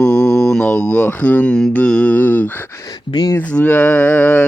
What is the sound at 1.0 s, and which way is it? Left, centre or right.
Speech, left.